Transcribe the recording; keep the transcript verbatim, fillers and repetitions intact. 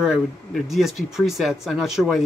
I would, they're D S P presets. I'm not sure why they